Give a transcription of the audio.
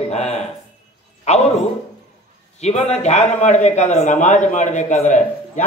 ಅವರು ಶಿವನ ಧ್ಯಾನ ಮಾಡ್ಬೇಕಾದ್ರೆ, ನಮಾಜ್ ಮಾಡ್ಬೇಕಾದ್ರೆ.